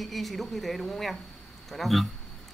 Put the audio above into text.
Y xì đúc như thế đúng không em? Chuẩn không? Vâng.